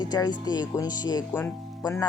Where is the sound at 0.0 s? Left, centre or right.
Centre.